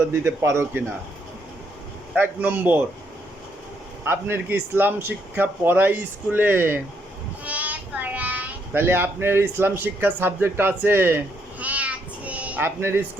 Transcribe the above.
দিতে পারো কিনা। 1 নম্বর, আপনার কি ইসলাম শিক্ষা পড়াই স্কুলে? হ্যাঁ, পড়ায়। তাহলে আপনার ইসলাম শিক্ষা সাবজেক্ট আছে? হ্যাঁ, আছে। আপনার স্কুল।